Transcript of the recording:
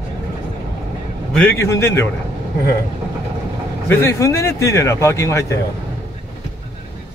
ブレーキ踏んでんだよ俺。別に踏んでねっていいんだよな、パーキング入ってるよ。